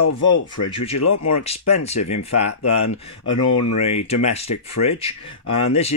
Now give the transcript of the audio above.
Vault fridge, which is a lot more expensive, in fact, than an ordinary domestic fridge. And this